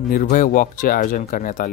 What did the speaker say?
निर्भय वॉकचे आयोजन करण्यात आले.